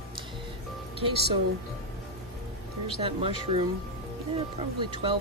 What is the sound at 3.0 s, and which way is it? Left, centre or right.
Speech, right.